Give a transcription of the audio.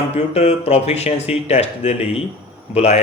Computer proficiency test دے لئی بلایا۔